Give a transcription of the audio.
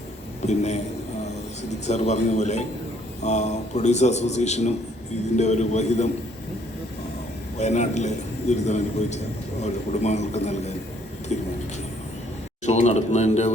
പിന്നെ സിദ്ദിഖ് സാർ പറഞ്ഞ പോലെ പ്രൊഡ്യൂസർ അസോസിയേഷനും ഇതിന്റെ ഒരു വഹിതം വയനാട്ടിലെ ദുരിതം അനുഭവിച്ച അവരുടെ കുടുംബങ്ങൾക്ക് നൽകാൻ തീരുമാനിക്കുകയാണ്. ഷോ നടത്തുന്നതിന്റെ.